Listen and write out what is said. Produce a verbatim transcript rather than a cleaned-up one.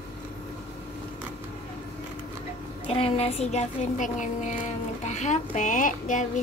Karena si Gavin pengennya minta H P, gak bisa.